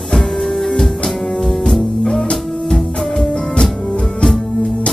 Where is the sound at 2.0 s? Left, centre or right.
Left.